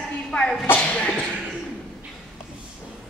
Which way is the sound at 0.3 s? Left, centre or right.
Centre.